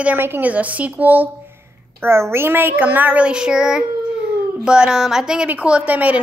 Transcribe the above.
They're making is a sequel or a remake. I'm not really sure. But I think it'd be cool if they made a